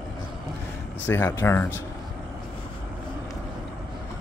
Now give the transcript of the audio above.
Let's see how it turns.